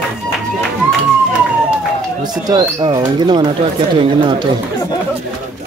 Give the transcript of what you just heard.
Usitoe, wengine wanatoa kiatu, wengine watoe.